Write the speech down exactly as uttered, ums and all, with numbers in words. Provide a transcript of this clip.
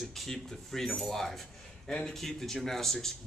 To keep the freedom alive and to keep the gymnastics.